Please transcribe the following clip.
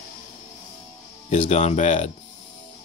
is gone bad.